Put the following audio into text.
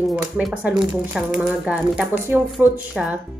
Work, may pasalubong siyang mga gamit. Tapos yung fruit siya,